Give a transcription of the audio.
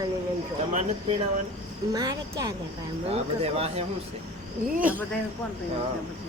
તમારે નથી પીણાવાનું? મારે ક્યાં ગયા? આ બધા વાહે શું છે? આ બધાને કોણ પહેરાવે?